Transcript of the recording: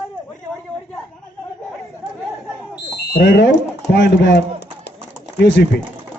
Raider out, point for UCP.